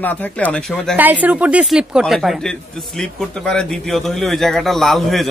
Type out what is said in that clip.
না থাকলে অনেক সময় দেখা টাইলসের উপর দিয়ে স্লিপ করতে পারে, স্লিপ করতে পারে। দ্বিতীয়ত হলে ওই জায়গাটা লাল হয়ে যায়।